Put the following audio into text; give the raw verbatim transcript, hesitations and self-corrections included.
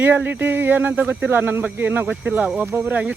Reality ಏನಂತ ಗೊತ್ತಿಲ್ಲ, ನನ್ನ ಬಗ್ಗೆ ಏನೋ ಗೊತ್ತಿಲ್ಲ. ಒಬ್ಬೊಬ್ರು ಹಂಗೆ.